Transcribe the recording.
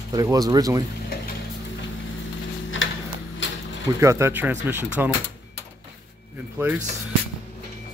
that it was originally. We've got that transmission tunnel in place.